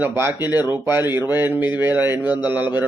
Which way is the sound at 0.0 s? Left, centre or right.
Right.